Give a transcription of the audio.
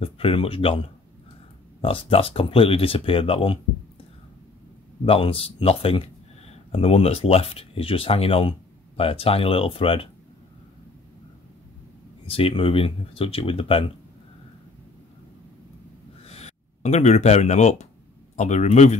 They've pretty much gone. That's completely disappeared, that one. That one's nothing. And the one that's left is just hanging on by a tiny little thread. You can see it moving if I touch it with the pen. I'm going to be repairing them up. I'll be removing